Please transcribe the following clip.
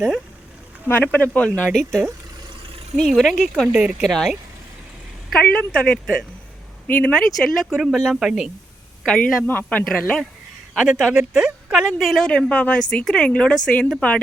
மறப்பது போல் நடித்து நீ உறங்கிக் கொண்டு இருக்கிறாய். கள்ளம் தவிர்த்து, நீ இந்த மாதிரி செல்ல குறும்பெல்லாம் பண்ணி கள்ளமாக பண்ணுறல்ல, அதை தவிர்த்து கலந்தேலோ ரெம்பாவாய், சீக்கிரம் எங்களோட சேர்ந்து பாட.